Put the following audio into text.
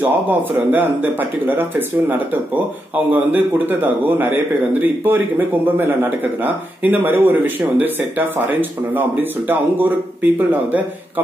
Job offer வந்து அந்த பர்டிகுலரா ஃபெஸ்டிவல் நடத்தப்போ அவங்க வந்து கொடுத்ததாகவும் நிறைய பேர் வந்துட்டு இப்போ வரைக்குமே கும்பமேளா நடக்குதுன்னா இந்த மாதிரி ஒரு விஷயம் வந்து set of arrange பண்ணணும் அப்படின்னு சொல்லிட்டு அவங்க ஒரு பீப்புள் வந்து.